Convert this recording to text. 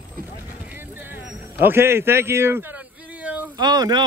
Okay, thank you. Oh, no.